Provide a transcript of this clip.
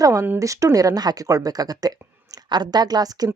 ಒಂದಿಷ್ಟು ನೀರನ್ನು ಹಾಕಿಕೊಳ್ಬೇಕಾಗತ್ತೆ. ಅರ್ಧ ಗ್ಲಾಸ್ಗಿಂತ.